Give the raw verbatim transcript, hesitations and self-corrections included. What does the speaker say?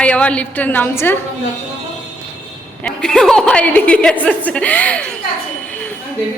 আবার লিফটে নামছে, ও এদিকে এসেছে।